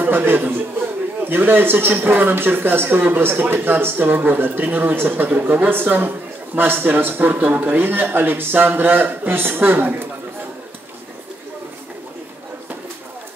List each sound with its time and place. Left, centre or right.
0.0 s a man's voice: right
7.7 s a man's voice: right